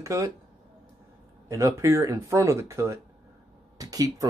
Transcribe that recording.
Cut and up here in front of the cut to keep from